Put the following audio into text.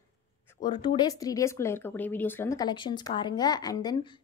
ஒரு 2 டேஸ் 3 டேஸ்க்குள்ளே இருக்கக்கூடிய வீடியோஸில் வந்து கலெக்ஷன்ஸ் பாருங்கள். And then